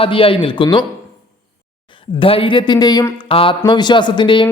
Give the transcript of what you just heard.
നിൽക്കുന്നു. ധൈര്യത്തിന്റെയും ആത്മവിശ്വാസത്തിന്റെയും.